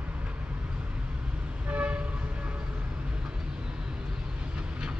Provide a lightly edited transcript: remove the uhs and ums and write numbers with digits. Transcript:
(no speech)